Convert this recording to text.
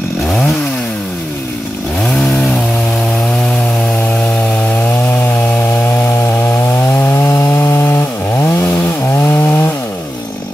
(no speech)